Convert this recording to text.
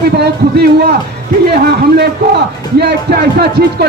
भी बहुत खुशी हुआ कि ये हम लोग को ये ऐसा चीज को।